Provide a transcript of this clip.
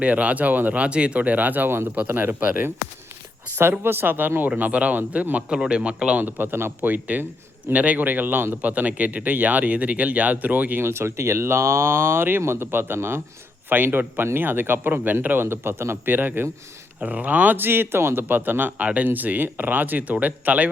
ராஜாவை வந்து ராஜ்யத்தோடைய ராஜாவை வந்து பார்த்தோன்னா இருப்பார். சர்வசாதாரண ஒரு நபராக வந்து மக்களுடைய மக்களாக வந்து பார்த்தோன்னா போயிட்டு நிறை குறைகள்லாம் வந்து பார்த்தோன்னா கேட்டுட்டு யார் எதிரிகள் யார் துரோகிகள்னு சொல்லிட்டு எல்லாரையும் வந்து பார்த்தோன்னா ஃபைண்ட் அவுட் பண்ணி அதுக்கப்புறம் வென்ற வந்து பார்த்தோன்னா பிறகு ராஜ்யத்தை வந்து பார்த்தோன்னா அடைஞ்சு ராஜ்யத்தோட தலைவர்.